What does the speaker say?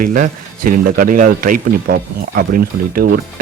இல்லை, சரி இந்த கடையில் அதை ட்ரை பண்ணி பார்ப்போம் அப்படின்னு சொல்லிட்டு ஒரு.